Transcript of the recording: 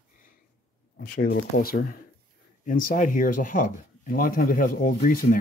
I'll show you a little closer. Inside here is a hub, and a lot of times it has old grease in there.